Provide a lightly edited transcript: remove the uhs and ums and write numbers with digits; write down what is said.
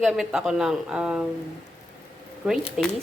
Gamit ako ng Great Taste.